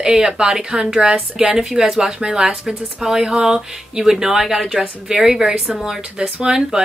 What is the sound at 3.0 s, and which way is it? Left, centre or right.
Speech, centre.